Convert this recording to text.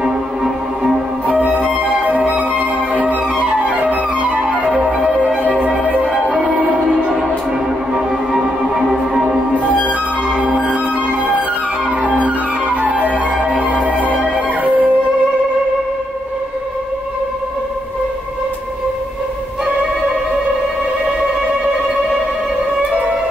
(no speech)